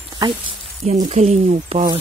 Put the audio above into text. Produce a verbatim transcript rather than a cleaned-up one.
Ай, я на колени упала.